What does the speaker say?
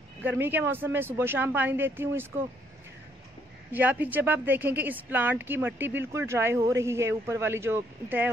गर्मी के मौसम में सुबह शाम पानी देती हूँ इसको, या फिर जब आप देखेंगे इस प्लांट की मट्टी बिल्कुल ड्राई हो रही है, ऊपर वाली जो तह।